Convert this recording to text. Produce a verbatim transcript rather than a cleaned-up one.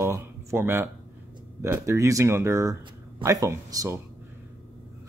Format that they're using on their iPhone. So.